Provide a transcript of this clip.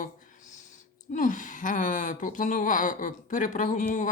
Ну, планував, перепрограмував.